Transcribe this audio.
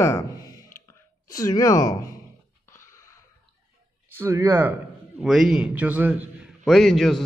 自愿哦，自愿为引，就是为引就是。